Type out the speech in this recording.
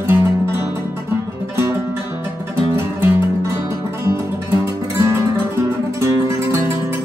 (no speech)